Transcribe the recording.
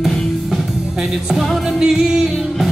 And it's one I need.